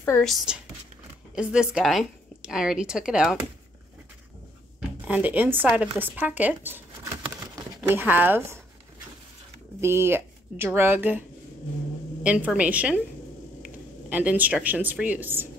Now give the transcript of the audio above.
First is this guy. I already took it out. And inside of this packet, we have the drug information and instructions for use.